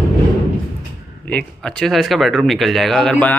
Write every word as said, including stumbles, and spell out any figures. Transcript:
एक अच्छे साइज़ का बेडरूम निकल जाएगा अगर बना।